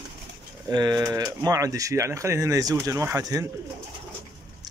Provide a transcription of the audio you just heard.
ما عندي شيء يعني، خليهن هنا يزوجن وحدهن.